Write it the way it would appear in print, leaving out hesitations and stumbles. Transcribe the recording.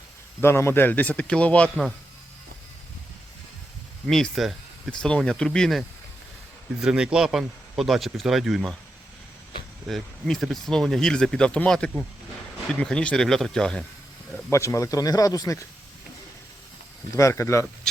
Дана модель 10 кВт. Місце під встановлення турбіни, підзривний клапан, подача 1,5 дюйма. Місце під встановлення гільзи під автоматику, під механічний регулятор тяги. Бачимо електронний градусник, дверка для